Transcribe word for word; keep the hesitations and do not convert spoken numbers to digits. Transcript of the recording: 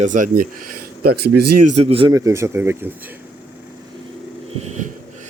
Задні. Так собі з'їздити до зими та все та й викинути.